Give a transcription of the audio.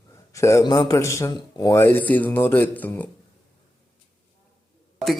ക്ഷേമ പെൻഷൻ 3200 എത്തുന്നു.